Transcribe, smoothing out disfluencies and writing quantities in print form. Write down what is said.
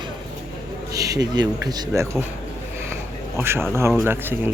সেজে উঠেছে দেখো, অসাধারণ লাগছে কিন্তু।